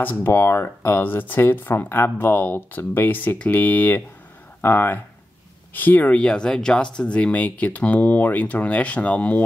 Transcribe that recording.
Taskbar, that's it from AppVault. Basically, here, yeah, they adjusted, they make it more international,